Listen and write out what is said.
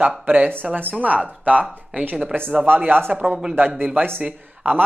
Está pré-selecionado, tá? A gente ainda precisa avaliar se a probabilidade dele vai ser a